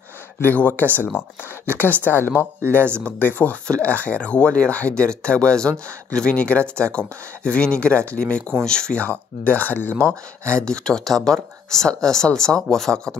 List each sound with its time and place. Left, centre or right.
0.4 s speech: left; by 13.1 s centre